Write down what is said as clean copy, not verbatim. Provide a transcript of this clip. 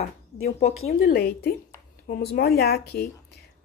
De um pouquinho de leite, vamos molhar aqui.